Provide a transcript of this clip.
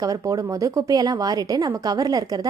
Cover போடும்போது குப்பையெல்லாம் வாரிட்டு நம்ம கவரில் இருக்கிறத.